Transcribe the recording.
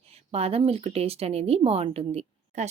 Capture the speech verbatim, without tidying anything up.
బాదం milk taste అనేది బాగుంటుంది.